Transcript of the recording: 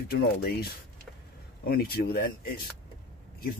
We've done all these. All we need to do then is give